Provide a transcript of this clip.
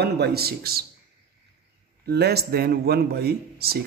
1/6, less than 1/6।